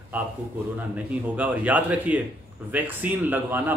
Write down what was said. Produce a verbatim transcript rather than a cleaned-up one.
आपको कोरोना नहीं होगा। और याद रखिए, वैक्सीन लगवाना।